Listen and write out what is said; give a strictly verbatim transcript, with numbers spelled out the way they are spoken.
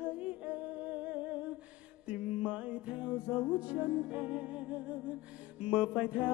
Thấy em, tìm mãi theo dấu chân em, mơ phải theo.